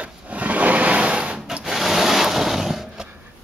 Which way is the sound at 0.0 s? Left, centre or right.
Right.